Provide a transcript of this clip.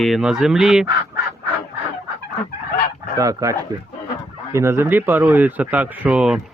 На землі. Так, качки. І на землі паруються, так що.